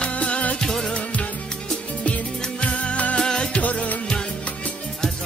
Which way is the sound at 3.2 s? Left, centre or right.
Left.